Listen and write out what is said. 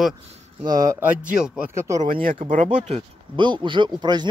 Отдел, от которого они якобы работают, был уже упразднен.